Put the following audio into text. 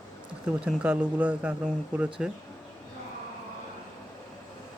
দেখতে পাচ্ছেন কালোগুলো আক্রমণ করেছে।